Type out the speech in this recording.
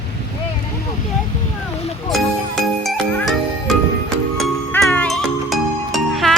Hi.